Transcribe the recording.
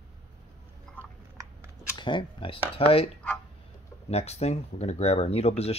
Okay, nice and tight. Next thing, we're going to grab our needle position.